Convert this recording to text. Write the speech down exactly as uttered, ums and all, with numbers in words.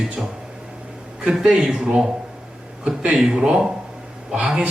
있죠. 그때 이후로 그때 이후로 왕의